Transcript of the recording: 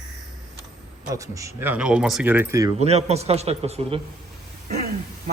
60. Yani olması gerektiği gibi. Bunu yapması kaç dakika sürdü?